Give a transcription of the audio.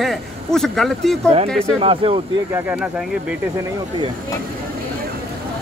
है, उस गलती को कैसे माँ से होती है, क्या कहना चाहेंगे? बेटे से नहीं होती है।